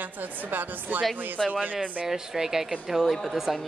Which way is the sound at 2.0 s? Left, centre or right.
Centre.